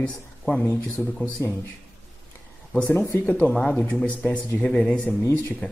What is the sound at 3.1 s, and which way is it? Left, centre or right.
Speech, left.